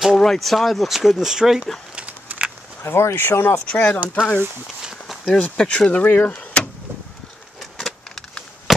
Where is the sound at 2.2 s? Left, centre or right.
Right.